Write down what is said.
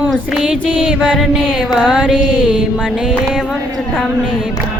શ્રીજી વરને વરી, મને એ ધામને.